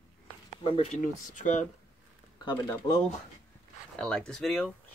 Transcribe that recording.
Remember, if you're new, to subscribe, comment down below, and like this video.